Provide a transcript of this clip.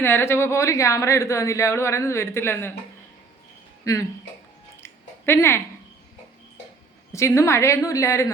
നേരെ ചൊവ്വ പോലും ക്യാമറ എടുത്തു തന്നില്ല. അവള് പറയുന്നത് വരത്തില്ലെന്ന്. പിന്നെ പക്ഷെ ഇന്ന് മഴയൊന്നും ഇല്ലായിരുന്നു.